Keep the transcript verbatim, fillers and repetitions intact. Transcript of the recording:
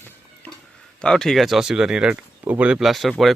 তাও ঠিক আছে, অসুবিধা নেই। এটা উপরে প্লাস্টার পরে।